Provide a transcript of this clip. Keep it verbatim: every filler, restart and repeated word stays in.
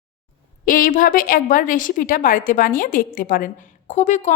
এইভাবে একবার রেসিপিটা বাড়িতে বানিয়ে দেখতে পারেন, খুবই কম।